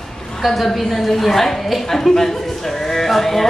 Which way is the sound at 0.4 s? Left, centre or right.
Centre.